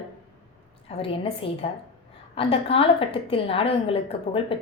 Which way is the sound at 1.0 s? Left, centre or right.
Left.